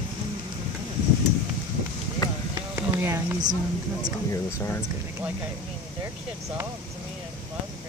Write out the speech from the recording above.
Oh yeah, you zoomed. That's good. You hear the siren? That's good. Like, I mean, their kids all, to me, a lot of the